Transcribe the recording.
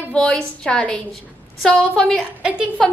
Voice Challenge. So, I think.